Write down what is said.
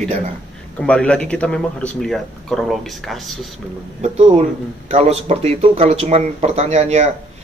Pidana. Kembali lagi kita memang harus melihat kronologis kasus memang. Betul. Kalau seperti itu, kalau cuman pertanyaannya